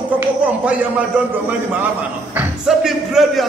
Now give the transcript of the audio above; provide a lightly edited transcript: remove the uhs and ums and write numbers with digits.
Kɔkɔbɔ mpaeɛ ma John Dramani Mahama no sɛ bi mpere.